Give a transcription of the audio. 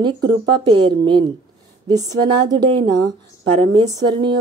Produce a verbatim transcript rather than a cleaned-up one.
కృప పేర్మెన్. విశ్వనాథుడైన పరమేశ్వరుని.